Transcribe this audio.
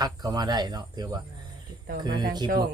ทักเข้ามาได้เนาะถือว่า ติดต่อมาทางช่อง